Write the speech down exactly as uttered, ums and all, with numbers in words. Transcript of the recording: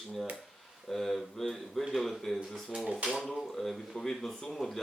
Рішення е, ви- виділити зі свого фонду е, відповідну суму для.